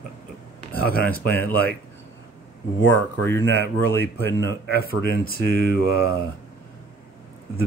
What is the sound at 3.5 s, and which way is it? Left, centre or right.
Speech, left.